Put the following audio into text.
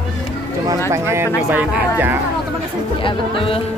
Cuman pengen nyobain aja. Ya betul.